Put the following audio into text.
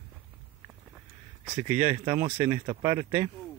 Así que ya estamos en esta parte.